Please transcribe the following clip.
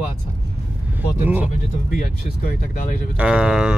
Potem trzeba będzie to wbijać wszystko i tak dalej, żeby to.